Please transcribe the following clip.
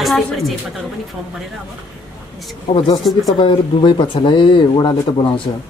परिचय पत्रको पनि फर्म भरेर अब जस्तो कि तपाईँहरू दुवै पक्षलाई वडाले त बोलाउँछ।